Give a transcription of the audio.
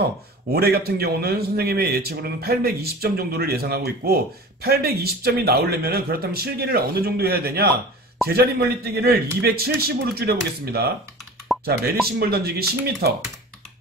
올해 같은 경우는 선생님의 예측으로는 820점 정도를 예상하고 있고, 820점이 나오려면은 그렇다면 실기를 어느 정도 해야 되냐? 제자리 멀리뛰기를 270으로 줄여보겠습니다. 자, medicine ball 던지기 10m.